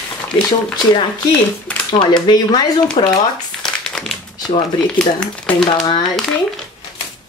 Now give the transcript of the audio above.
Deixa eu tirar aqui. Olha, veio mais um Crocs. Deixa eu abrir aqui da embalagem.